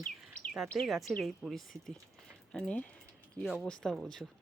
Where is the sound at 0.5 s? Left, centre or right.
Centre.